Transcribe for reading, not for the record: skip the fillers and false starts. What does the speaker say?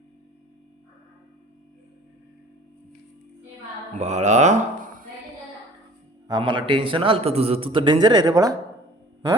बाळा, आम्हाला टेन्शन आलं तुझं. तू तर डेंजर आहे रे बाळा.